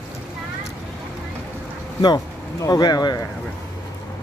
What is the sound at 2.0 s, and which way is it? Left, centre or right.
Speech, left.